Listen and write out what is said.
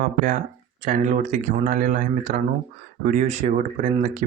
आपल्या चॅनलवरती घेऊन आलेलो आहे. मित्रांनो, व्हिडिओ शेवटपर्यंत नक्की.